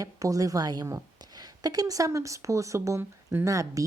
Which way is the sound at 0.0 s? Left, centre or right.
Right.